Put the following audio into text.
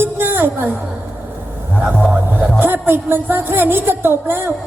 คิดง่ายไป แค่ปิดมันซะแค่นี้ก็จบแล้ว